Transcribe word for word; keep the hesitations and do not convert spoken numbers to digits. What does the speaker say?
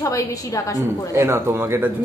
সবাই বেশি ডাকা শুরু করে দেয়। এ না, তোমাকে এটা।